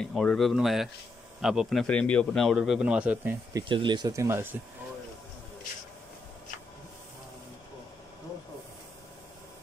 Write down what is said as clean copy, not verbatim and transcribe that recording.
Order पे बनवाया है। आप अपने फ्रेम भी अपने ऑर्डर पे बनवा सकते हैं, पिक्चर्स ले सकते हैं हमारे से।